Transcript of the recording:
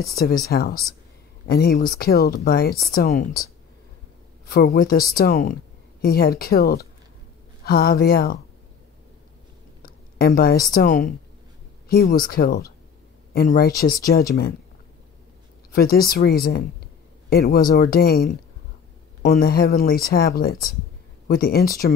Midst of his house, and he was killed by its stones. For with a stone he had killed Haviel, and by a stone he was killed in righteous judgment. For this reason it was ordained on the heavenly tablets with the instrument.